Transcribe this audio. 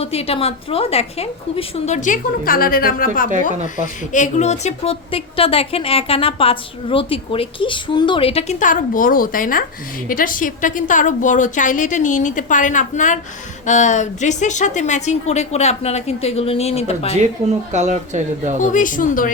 এটা মাত্র দেখেন খুবই সুন্দর, যে কোনো কালারের আমরা পাবো। এগুলো হচ্ছে প্রত্যেকটা দেখেন 1 আনা 5 রতি করে, কি সুন্দর। এটা কিন্তু আরো বড়, তাই না? এটার শেপটা কিন্তু আরো বড়, চাইলে এটা নিয়ে নিতে পারেন আপনার ড্রেসের সাথে ম্যাচিং করে করে আপনারা কিন্তু এগুলো নিয়ে নিতে পারেন। যে কোনো কালার চাইলে দেওয়া খুবই সুন্দর।